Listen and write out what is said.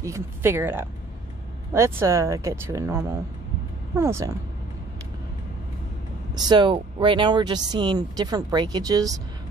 You can figure it out. Let's get to a normal zoom. So right now we're just seeing different breakages.